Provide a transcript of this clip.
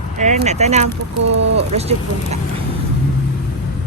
Rara nak tanam pokok ros Jepun tak?